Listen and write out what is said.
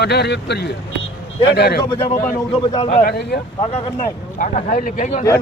18 એક કરીએ. એ 950 બાપા, 950. પાકા થઈ ગયા? પાકા કરી નાખ. પાકા થાય એટલે કહેજો ને.